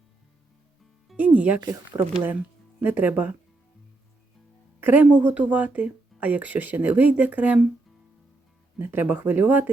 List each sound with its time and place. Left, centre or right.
1.1 s music: right
2.8 s speech: right
4.8 s speech: right
5.1 s speech: right
8.8 s speech: right